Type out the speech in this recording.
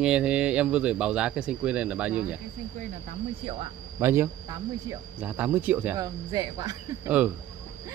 Nghe thế em vừa rồi báo giá cây sanh quê này là bao nhiêu nhỉ? Cây sanh quê là 80 triệu ạ. Bao nhiêu? 80 triệu. Giá 80 triệu thì à? Vâng, rẻ quá. Ừ.